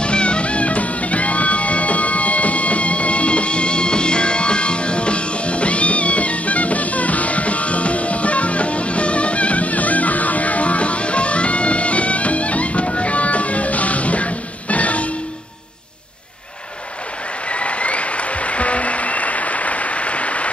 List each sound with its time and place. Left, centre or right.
0.0 s music: left
17.5 s music: left